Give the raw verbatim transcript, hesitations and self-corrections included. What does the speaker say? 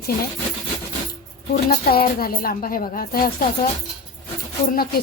नाही, पूर्ण तयार झालेला आंबा. हे बघा, आता हे असं असं पूर्ण.